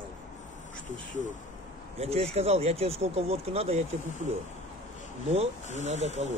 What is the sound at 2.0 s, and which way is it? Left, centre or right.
Speech, right.